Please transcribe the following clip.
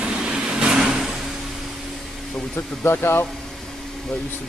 So we took the deck out that used to